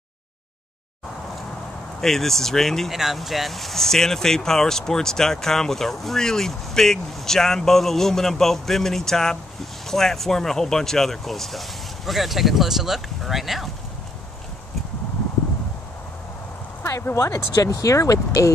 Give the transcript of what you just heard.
Hey, this is Randy. And I'm Jen. SantaFePowerSports.com with a really big John boat, aluminum boat, bimini top, platform, and a whole bunch of other cool stuff. We're going to take a closer look right now. Hi everyone, it's Jen here with a